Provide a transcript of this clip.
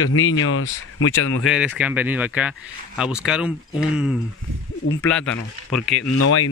Niños, muchas mujeres que han venido acá a buscar un plátano, porque no hay.